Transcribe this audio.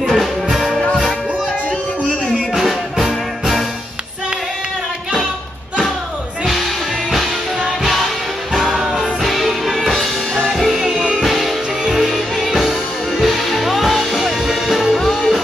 What you doing with the heat? Said I got those heebie, I got those heebie, the heebie-jeebies.